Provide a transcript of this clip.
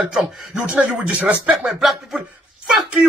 Trump. You think you will disrespect my black people? Fuck you.